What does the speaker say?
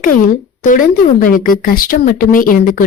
வாழ்க்கையில் தொடர்ந்து உங்களுக்கு கஷ்டம் மட்டுமே இருந்து.